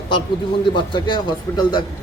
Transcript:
তার প্রতিবন্ধী বাচ্চাকে হসপিটাল।